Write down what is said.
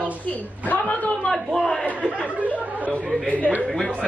Come on, my boy!